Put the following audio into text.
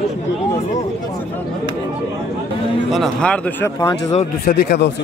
Mana har dusha 5200 кадост.